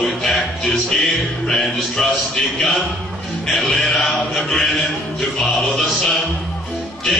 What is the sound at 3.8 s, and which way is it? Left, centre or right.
Mantra, centre.